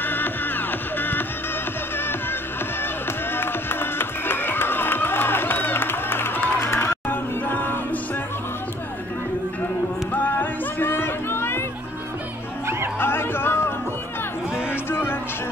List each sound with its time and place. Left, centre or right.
0.0 s music: left
3.3 s music: left
6.9 s music: left
10.1 s a sound: left
13.0 s chatter: left
14.7 s music: left